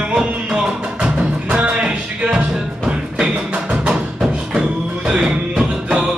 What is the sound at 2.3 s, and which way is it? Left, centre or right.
Music, centre.